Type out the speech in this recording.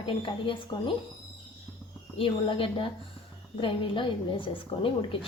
వాటిని కడిగేసుకొని ఈ ఉల్లగడ్డ గ్రేవీలో ఇది వేసేసుకొని.